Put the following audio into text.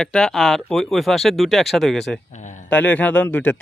একটা আর ওই পাশে দুইটা একসাথে হয়ে গেছে। হ্যাঁ। তাহলে এখানে ধরুন দুইটা।